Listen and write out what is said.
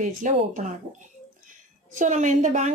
பேஜில் ஓப்பன் ஆகும். ஸோ நம்ம எந்த பேங்க்